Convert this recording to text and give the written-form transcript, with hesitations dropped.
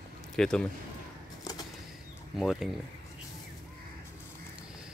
खेतों में मॉर्निंग में।